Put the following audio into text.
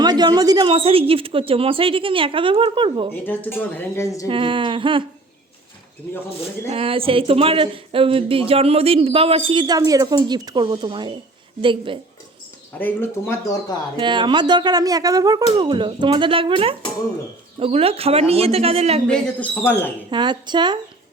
আমার জন্মদিনে মশারি গিফট করছো, মশারিটাকে আমি একা ব্যবহার করব? এটা হচ্ছে তোমার Valentine's day. হ্যাঁ হ্যাঁ। তুমি যখন বলেছিলে। হ্যাঁ, সেই তোমার জন্মদিন বিবাহবার্ষিকীতে আমি এরকম গিফট করব তোমায়, দেখবে। আরে এগুলো তোমার দরকার। হ্যাঁ, আমার দরকার, আমি একা ব্যবহার করবো ওগুলো? তোমাদের লাগবে না? কোনগুলো? ওগুলো খাবার নিয়ে যেতে কাজে লাগবে। যেতে সবার লাগে। আচ্ছা।